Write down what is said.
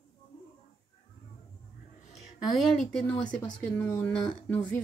An reyalite, nou wè se paske nou viv.